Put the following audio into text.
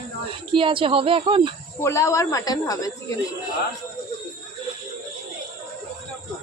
কি আছে হবে এখন? পোলাও আর মাটন হবে, চিকেন।